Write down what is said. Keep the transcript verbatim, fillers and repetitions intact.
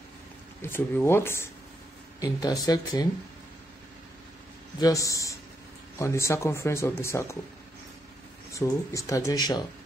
It will be what? Intersecting just on the circumference of the circle. So it's tangential.